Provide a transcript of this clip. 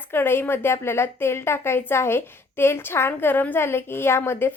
कढईमध्ये आपल्याला तेल टाकायचं आहे. तेल छान गरम झालं की यामध्ये